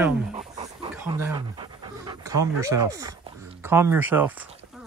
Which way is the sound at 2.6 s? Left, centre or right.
Centre.